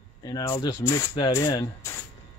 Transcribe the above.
And I'll just mix that in.